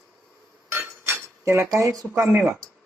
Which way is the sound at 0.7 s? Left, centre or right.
Right.